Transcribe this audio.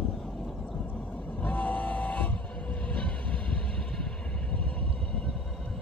(no speech)